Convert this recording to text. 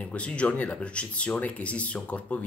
In questi giorni è la percezione che esiste un corpo